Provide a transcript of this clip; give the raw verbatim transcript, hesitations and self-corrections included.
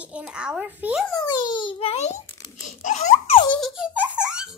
In our family, right?